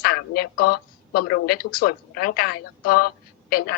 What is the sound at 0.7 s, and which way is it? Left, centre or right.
A woman's voice, left.